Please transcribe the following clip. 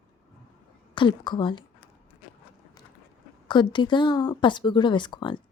కలుపుకోవాలి. కొద్దిగా పసుపు కూడా వేసుకోవాలి.